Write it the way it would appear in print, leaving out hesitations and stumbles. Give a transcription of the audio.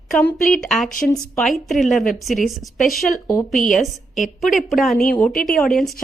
Complete action spy thriller web series Special OPS ఎప్పుడెప్పుడా అని OTT audience.